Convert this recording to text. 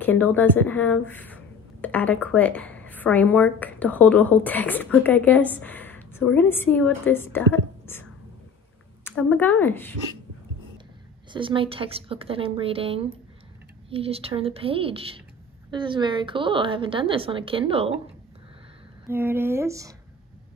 Kindle doesn't have adequate framework to hold a whole textbook, I guess. So we're gonna see what this does. Oh my gosh. This is my textbook that I'm reading. You just turn the page. This is very cool. I haven't done this on a Kindle. There it is.